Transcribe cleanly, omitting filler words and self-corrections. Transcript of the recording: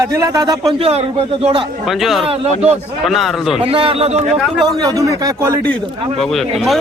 दिला दादा 25,000 रुपयाचा जोडा. 25,000. 50,000ला दोन. 50,000 दोन. 50,000ला दोन. वस्तू पाहून घ्या तुम्ही, काय क्वालिटी इथं. बघू शकता.